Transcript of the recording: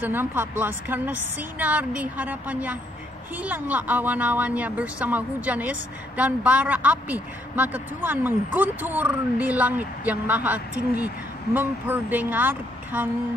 Dan 14, karena sinar di hadapannya, hilanglah awan-awannya bersama hujan es dan bara api. Maka Tuhan mengguntur di langit yang maha tinggi, memperdengarkan.